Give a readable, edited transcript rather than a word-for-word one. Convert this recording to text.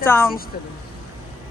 Town.